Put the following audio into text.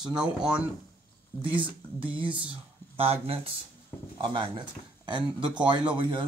So now on these magnets are magnets, and the coil over here.